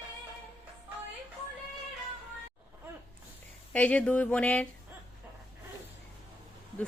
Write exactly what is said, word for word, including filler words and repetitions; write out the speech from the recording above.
এই যে দুই বোনের।